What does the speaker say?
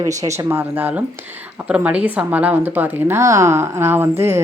விசேஷமாக இருந்தாலும். அப்புறம் மளிகை சாமான்லாம் வந்து பார்த்திங்கன்னா நான் வந்து.